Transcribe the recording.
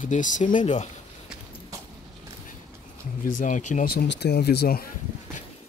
Descer melhor. A visão aqui, nós vamos ter uma visão.